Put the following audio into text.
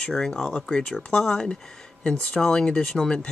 Ensuring all upgrades are applied, installing additional Mint.